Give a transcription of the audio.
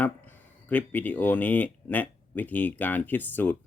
ครับคลิปวิดีโอนี้แนะวิธีการคิดสูตร